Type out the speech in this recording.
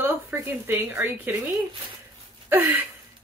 Little freaking thing. Are you kidding me?